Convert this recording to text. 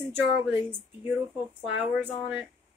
Jar with these beautiful flowers on it.